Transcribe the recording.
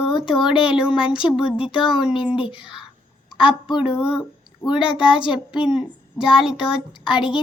తోడేలు మంచి బుద్ధితో ఉండింది. అప్పుడు ఉడత జాలితో అడిగింది.